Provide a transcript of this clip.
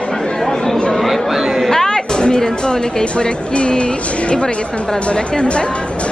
Ay, miren todo lo que hay por aquí. Y por aquí está entrando la gente.